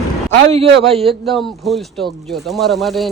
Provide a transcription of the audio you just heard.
આવી ગયો ભાઈ એકદમ ફૂલ સ્ટોક જો તમારા માટે.